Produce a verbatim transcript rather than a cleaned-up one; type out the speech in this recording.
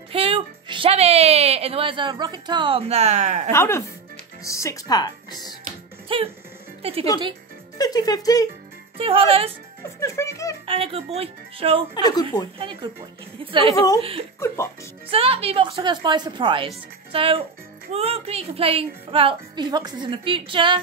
Too shabby, in the words of Rocket Tom there. Out of six packs. Two. fifty fifty. fifty fifty. Two hollows. I think that's pretty good. And a good boy. So. And a good boy. And a good boy. So, overall, good box. So that V-Box took us by surprise. So we won't be complaining about V-Boxes in the future.